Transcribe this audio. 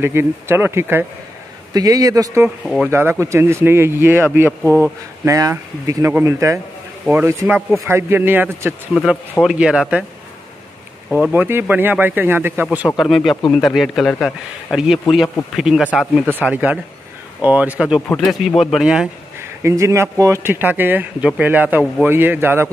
लेकिन चलो ठीक है। तो यही है दोस्तों, और ज़्यादा कुछ चेंजेस नहीं है। ये अभी आपको नया दिखने को मिलता है। और इसमें आपको 5 गियर नहीं आता, मतलब 4 गियर आता है। और बहुत ही बढ़िया बाइक है। यहाँ देखते आपको शॉकर में भी आपको मिलता है रेड कलर का, और ये पूरी आपको फिटिंग का साथ मिलता है साड़ी गार्ड। और इसका जो फुटरेस्ट भी बहुत बढ़िया है। इंजन में आपको ठीक ठाक है, जो पहले आता है वही है, ज़्यादा।